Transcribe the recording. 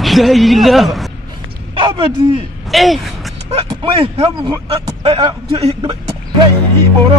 La ilaha. Abedi. Eh. Hey, boro.